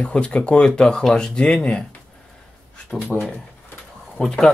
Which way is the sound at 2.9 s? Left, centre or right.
Centre.